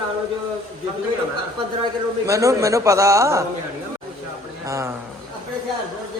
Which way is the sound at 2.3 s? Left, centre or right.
Centre.